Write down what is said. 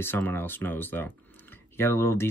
Someone else knows, though. You got a little